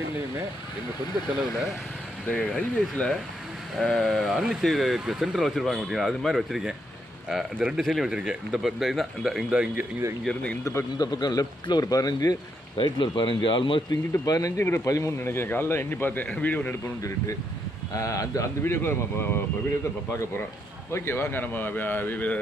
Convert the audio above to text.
சைட்லேயுமே எங்கள் சொந்த செலவில் இந்த ஹைவேஸில் அருளி செய்கிற சென்டரில் வச்சுருப்பாங்க பார்த்தீங்களா, அது மாதிரி வச்சுருக்கேன். இந்த ரெண்டு சைட்லையும் வச்சுருக்கேன். இந்த இதான் இந்த இந்த இங்கே இங்கே இங்கேருந்து இந்த பக்கம் லெஃப்ட்டில் ஒரு 15, ரைட்டில் ஒரு 15, ஆல்மோஸ்ட் இங்கிட்டு 15, இங்கிட்டு 13 நினைக்கிறேன். காலைல எண்ணி பார்த்தேன் வீடியோ ஒன்று எடுக்கணும்னு சொல்லிட்டு. அந்த வீடியோக்குள்ளே நம்ம வீடியோ தான் இப்போ பார்க்க போகிறோம். ஓகே, வாங்க நம்ம.